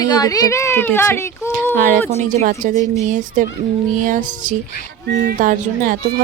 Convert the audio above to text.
এদিকটা কেটেছে। আর এখন এই যে বাচ্চাদের নিয়ে আসছি, তার জন্য এত।